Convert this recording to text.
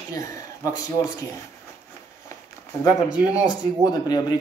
Боксерские. Когда-то в 90-е годы приобретен.